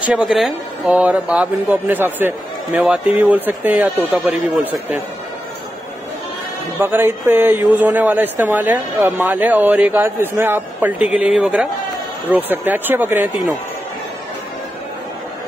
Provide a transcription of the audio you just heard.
अच्छे बकरे हैं और आप इनको अपने हिसाब से मेवाती भी बोल सकते हैं या तोतापरी भी बोल सकते हैं। बकरा ईद पे यूज़ होने वाला इस्तेमाल है, माल है और एक आध इसमें आप पलटी के लिए भी बकरा रोक सकते हैं। अच्छे बकरे हैं तीनों।